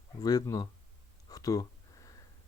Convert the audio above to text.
Видно, хто.